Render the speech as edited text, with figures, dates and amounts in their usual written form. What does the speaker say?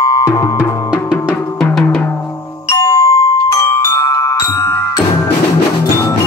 (no speech)